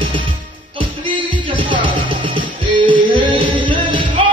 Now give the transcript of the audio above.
Hey, hey, hey.